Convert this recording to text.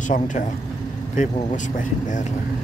Songthaew. People were sweating badly.